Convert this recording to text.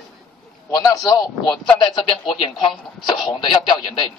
我那时候我站在这边，我眼眶是红的，要掉眼泪。